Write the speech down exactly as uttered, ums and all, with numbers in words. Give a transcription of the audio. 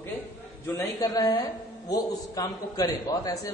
जो नहीं कर रहे हैं वो उस काम को करें। बहुत ऐसे।